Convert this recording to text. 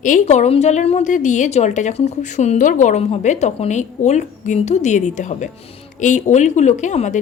এই গরম জলের মধ্যে দিয়ে জলটা যখন খুব সুন্দর গরম হবে তখন এই ওল কিন্তু দিয়ে দিতে হবে। এই ওলগুলোকে আমাদের।